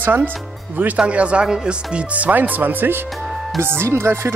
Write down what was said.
Interessant, würde ich dann eher sagen, ist die 22 bis 7 3/4.